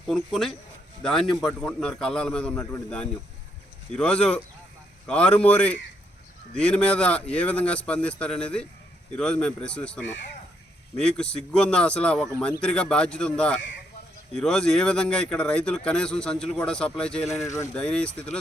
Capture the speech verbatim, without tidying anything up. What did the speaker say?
కొనుక్కుని ధాన్యం పట్టుకుంటున్నారు, కళ్ళాల మీద ఉన్నటువంటి ధాన్యం. ఈరోజు కారుమూరి దీని మీద ఏ విధంగా స్పందిస్తారనేది ఈరోజు మేము ప్రశ్నిస్తున్నాం. మీకు సిగ్గుందా అసలు? ఒక మంత్రిగా బాధ్యత ఉందా? ఈరోజు ఏ విధంగా ఇక్కడ రైతులు కనీసం సంచులు కూడా సప్లై చేయలేనటువంటి దయనీయ స్థితిలో.